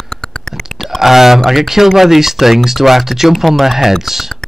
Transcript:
I get killed by these things. Do I have to jump on their heads?